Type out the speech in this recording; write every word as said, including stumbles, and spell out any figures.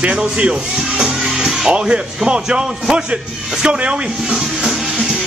Stand those heels. All hips. Come on, Jones. Push it. Let's go, Naomi.